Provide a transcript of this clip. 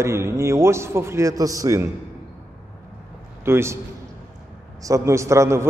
Не Иосифов ли это сын? То есть, с одной стороны, в